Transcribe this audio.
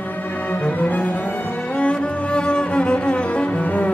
(no speech)